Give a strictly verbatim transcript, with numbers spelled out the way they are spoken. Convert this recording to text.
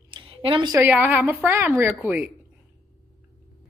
And I'm gonna show y'all how I'm gonna fry them real quick.